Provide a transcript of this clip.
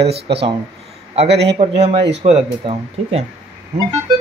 इसका साउंड। अगर यहीं पर जो है मैं इसको रख देता हूँ, ठीक है।